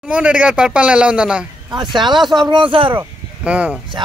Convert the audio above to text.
జగన్మోహన్ రెడ్డి గారి పరిపాలన ఎలా ఉందన్న? చాలా శుభ్రం సార్.